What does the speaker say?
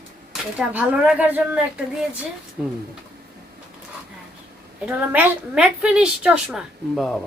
এটা ভালো রাখার জন্য একটা দিয়েছে। এটা হলো ম্যাট ফিনিশ চশমা। বাবা।